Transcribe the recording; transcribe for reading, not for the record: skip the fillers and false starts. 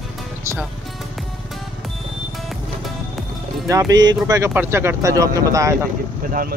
अच्छा, यहाँ पे 1 रुपए का पर्चा कटता है जो आपने बताया था। प्रधानमंत्री।